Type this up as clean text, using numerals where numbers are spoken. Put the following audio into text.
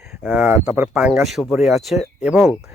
তারপরে পাঙ্গা সুপারি আছে এবং।